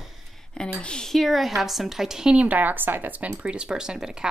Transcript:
And in here I have some titanium dioxide that's been predispersed in a bit of